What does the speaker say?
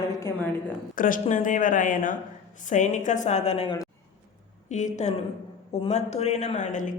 ಆಳ್ವಿಕೆ ಮಾಡಿದ. ಕೃಷ್ಣದೇವರಾಯನ ಸೈನಿಕ ಸಾಧನೆಗಳು. ಈತನು ಉಮ್ಮತ್ತೂರಿನ ಮಾಂಡಲಿಕ.